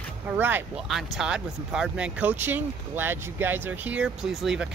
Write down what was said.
All right, well, I'm Todd with Empowered Man Coaching. Glad you guys are here. Please leave a